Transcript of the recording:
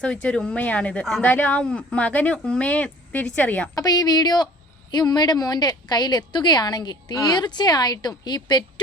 പ്രസവിച്ചൊരു ഉമ്മയാണിത്. എന്തായാലും ആ മകന് ഉമ്മയെ തിരിച്ചറിയാം. അപ്പൊ ഈ വീഡിയോ ഈ ഉമ്മയുടെ മോന്റെ കയ്യിൽ എത്തുകയാണെങ്കിൽ തീർച്ചയായിട്ടും ഈ പെറ്റു.